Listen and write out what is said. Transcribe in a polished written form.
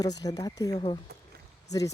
Розглядати його з різних.